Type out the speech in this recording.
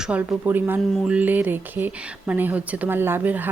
স্বল্প পরিমাণ মূল্যে রেখে, মানে হচ্ছে তোমার লাভের হার।